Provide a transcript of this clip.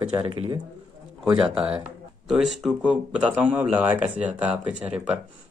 चेहरे के लिए हो जाता है। तो इस ट्यूब को बताता हूँ मैं अब लगाया कैसे जाता है आपके चेहरे पर।